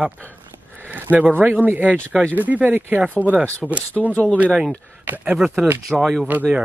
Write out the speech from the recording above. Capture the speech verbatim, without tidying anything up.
Up. Now we're right on the edge, guys. You've got to be very careful with this. We've got stones all the way around, but everything is dry over there.